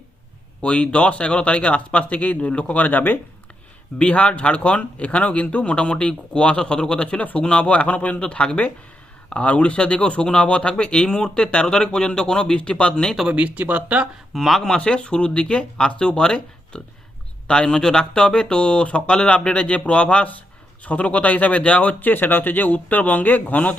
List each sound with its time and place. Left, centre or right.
0.6 s a man's voice: left
3.9 s a man's voice: left
13.3 s speech: right
14.3 s speech: centre
14.8 s a man's voice: left
22.0 s speech: left